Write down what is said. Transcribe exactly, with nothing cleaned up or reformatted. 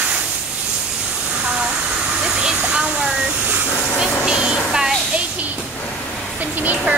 Uh, this is our fifty by eighty centimeter.